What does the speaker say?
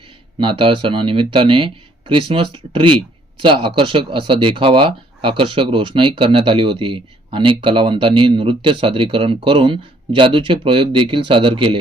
नाताळ सणानिमित्ताने क्रिसमस ट्रीचा आकर्षक असा देखावा, आकर्षक रोषणाई करण्यात आली होती. अनेक कलावंतांनी नृत्य सादरीकरण करून जादूचे प्रयोग देखील सादर केले.